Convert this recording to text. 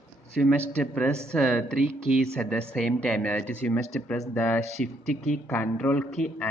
So you must press three keys at the same time. That is, you must press the shift key, control key